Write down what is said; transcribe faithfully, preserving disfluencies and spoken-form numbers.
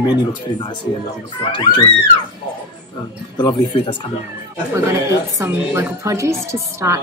Menu looks pretty nice here, and we look forward to enjoying um, the lovely food that's coming our way. We're going to eat some local produce to start.